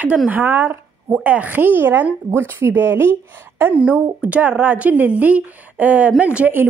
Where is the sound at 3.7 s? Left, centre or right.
Centre.